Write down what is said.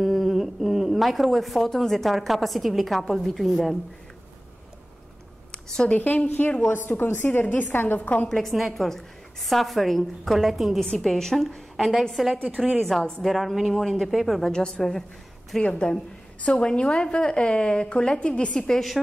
microwave photons that are capacitively coupled between them. So the aim here was to consider this kind of complex networks suffering collecting dissipation, and I've selected three results. There are many more in the paper, but just to have three of them. So when you have a collective dissipation,